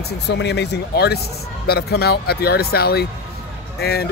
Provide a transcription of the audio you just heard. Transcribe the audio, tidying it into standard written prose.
Seen so many amazing artists that have come out at the Artist Alley, and